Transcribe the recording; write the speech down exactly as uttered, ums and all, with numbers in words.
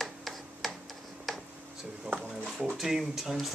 So we've got one over fourteen times